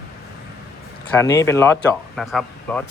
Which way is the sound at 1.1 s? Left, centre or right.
Centre.